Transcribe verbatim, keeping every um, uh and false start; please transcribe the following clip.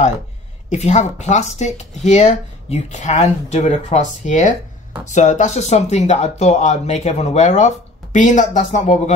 If you have a plastic here, you can do it across here. So that's just something that I thought I'd make everyone aware of. Being that that's not what we're going